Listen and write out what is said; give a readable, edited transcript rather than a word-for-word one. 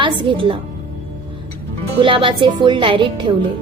घेतला. गुलाबाचे फूल डायरीत ठेवले.